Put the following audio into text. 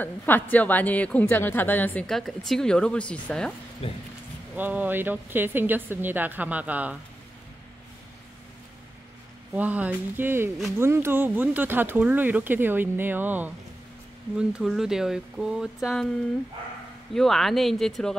봤죠? 많이 공장을 다 다녔으니까 지금 열어볼 수 있어요? 네. 이렇게 생겼습니다. 가마가. 와, 이게 문도 다 돌로 이렇게 되어 있네요. 문 돌로 되어 있고, 짠. 요 안에 이제 들어가.